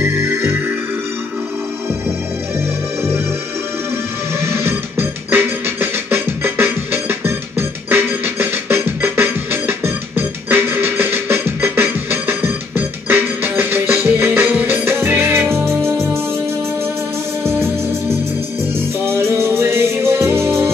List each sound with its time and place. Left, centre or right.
0.0 s music: right
4.6 s music: right
17.4 s music: right